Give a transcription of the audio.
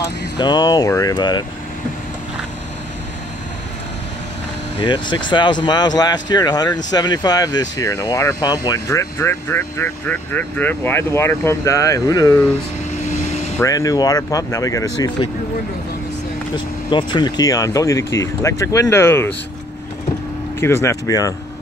Don't worry about it. Yeah, 6,000 miles last year and 175 this year. And the water pump went drip, drip, drip, drip, drip, drip, drip. Why'd the water pump die? Who knows? It's a brand new water pump. Now we got to see if we can... Just don't turn the key on. Don't need a key. Electric windows. Key doesn't have to be on.